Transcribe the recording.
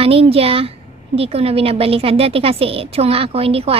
Ninja, hindi ko na binabalikan. Dati kasi tsunga ako, hindi ko